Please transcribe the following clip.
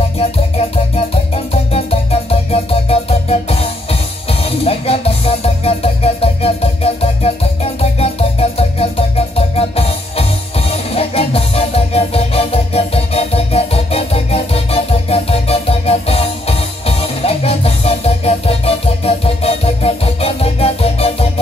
(no speech)